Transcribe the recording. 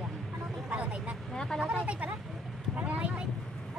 Palotay na. Kaya palotay. Palotay pala. Palotay.